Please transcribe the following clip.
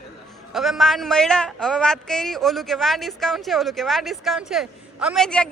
હવે માંડ મળ્યા, હવે વાત કરી, ઓલું કે વા ડિસ્કાઉન્ટ છે, ઓલું કે વા ડિસ્કાઉન્ટ છે. અમે જ્યાં.